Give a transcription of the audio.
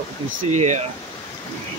You can see here.